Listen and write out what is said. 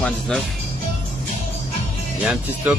99. Il y a un petit stock.